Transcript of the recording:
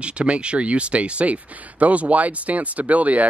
To make sure you stay safe. Those wide stance stability